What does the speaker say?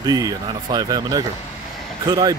Be a 905 Ham and Egger? Could I